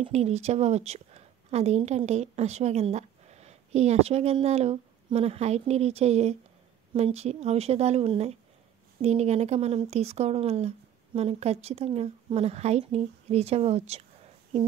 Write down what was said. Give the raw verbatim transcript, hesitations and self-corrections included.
Reach అవ్వవచ్చు. అదేంటంటే అశ్వగంధ. ఈ అశ్వగంధలో మన హైట్ని రీచ్ అయ్యే మంచి ఔషధాలు ఉన్నాయి. దీన్ని కనుక మనం తీసుకోవడం వల్ల మనం ఖచ్చితంగా మన హైట్ని రీచ్ అవ్వవచ్చు.